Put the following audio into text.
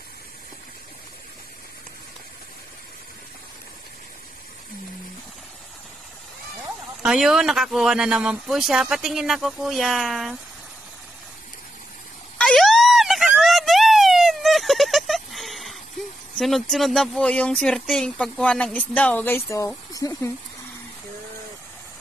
Ayun, nakakuha na naman po siya. Patingin ako, kuya. Ayun, nakakuha din! Sunod-sunod na po yung swerteng pagkuha ng isda, oh, guys, oh.